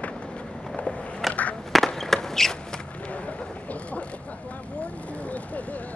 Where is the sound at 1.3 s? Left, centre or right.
Left.